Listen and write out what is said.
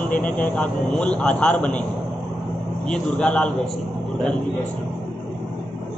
देने का एक मूल आधार बने हैं, ये दुर्गालाल वैष्णव, दुर्गालाल वैष्णव।